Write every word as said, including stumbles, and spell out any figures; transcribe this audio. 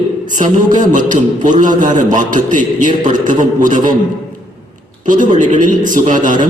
சமூக மற்றும் பொருளாதார மாற்றத்தை ஏற்படுத்தவும் உதவும். பொது வழிகளில் சுகாதாரம்.